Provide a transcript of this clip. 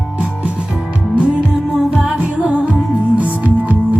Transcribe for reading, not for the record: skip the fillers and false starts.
Ми немов Вавилоні спілкуємося.